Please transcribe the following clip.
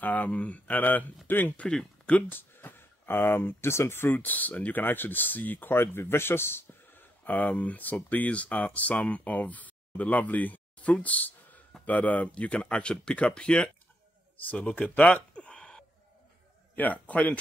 And doing pretty good. Decent fruits, and you can actually see quite vivacious. So these are some of the lovely fruits that you can actually pick up here. So look at that. Yeah, quite interesting.